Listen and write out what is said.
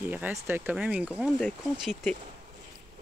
Il reste quand même une grande quantité.